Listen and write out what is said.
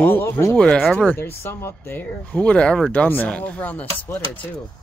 Who would have ever? There's some up there. Who would have ever done that? Some over on the splitter too.